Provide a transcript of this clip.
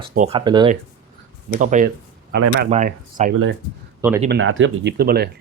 Stroke cut ไปเลย ไม่ต้องไปอะไรมากมายใส่ไปเลย ตัวไหนที่มันหนาทึบหยิบขึ้นมาเลย